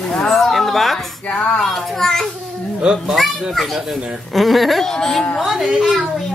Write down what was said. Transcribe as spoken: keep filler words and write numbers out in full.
In the box? Oh, box is empty, nothing in there. You want it.